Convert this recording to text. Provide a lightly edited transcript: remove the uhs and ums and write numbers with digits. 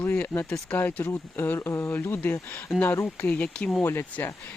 Натискають люди на руки, які моляться.